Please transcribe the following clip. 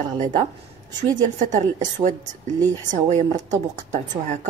الغليظة، شوية ديال الفطر الأسود اللي حتى هو مرطب وقطعته هكا.